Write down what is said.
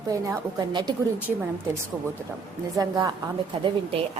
పైన ఒక నటి గురించి మనం తెలుసుకోబోతున్నాం. నిజంగా ఆమె కథ వింటే.